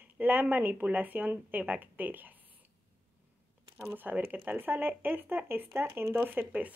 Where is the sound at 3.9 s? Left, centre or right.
Right.